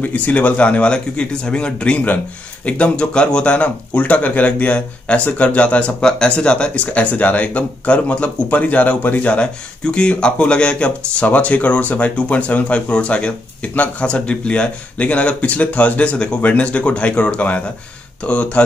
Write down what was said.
इसी लेवल का आने वाला है, क्योंकि it is having a dream run. एकदम जो कर्व होता है ना, उल्टा करके रख दिया है, ऐसे कर्व जाता है सबका, ऐसे जाता है, इसका ऐसे जा रहा है, एकदम कर्व मतलब ऊपर ही जा रहा है, ऊपर ही जा रहा है। क्योंकि आपको लगेगा कि अब 6.25 करोड़ से भाई 2.75 करोड़ से आ गया, इतना खासा ड्रिप लिया है। लेकिन अगर पिछले थर्सडे से देखो, वेडनेसडे को 2.5 करोड़ कमाया था, तो।